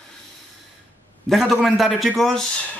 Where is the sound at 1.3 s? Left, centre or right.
Centre.